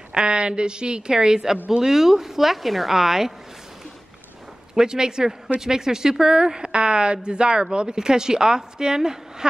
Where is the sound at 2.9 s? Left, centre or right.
Centre.